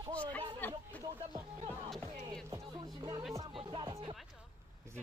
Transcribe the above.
Wir sind.